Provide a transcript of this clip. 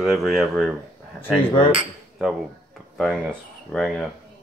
Every Cheese, angry double banger ranger.